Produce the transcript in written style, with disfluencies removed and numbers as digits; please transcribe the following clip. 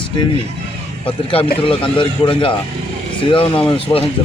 TV పత్రికా మిత్రులకు అందరికీ కూడా శ్రీరామనవమి శుభాకాంక్షలు.